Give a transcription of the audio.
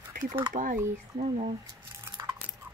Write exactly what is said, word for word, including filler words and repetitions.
People's bodies. No, no.